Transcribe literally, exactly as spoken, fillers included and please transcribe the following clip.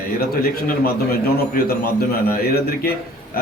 এরা তো ইলেকশনের মাধ্যমে, জনপ্রিয়তার মাধ্যমে না। এরাদেরকে।